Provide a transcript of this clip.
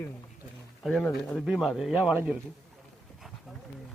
அது என்னது? அது பீமா. அது ஏன் வளைஞ்சிருக்கு?